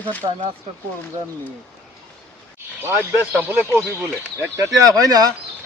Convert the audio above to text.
আমি আজকে করুম জানি। ভাই বেচতাম বলে কফি বলে একটা টিয়া হয় না।